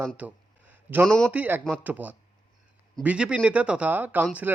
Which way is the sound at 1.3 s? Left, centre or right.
Right.